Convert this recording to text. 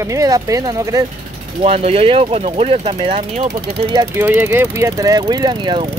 A mí me da pena, ¿no crees? Cuando yo llego con don Julio hasta me da miedo, porque ese día que yo llegué fui a traer a William y a don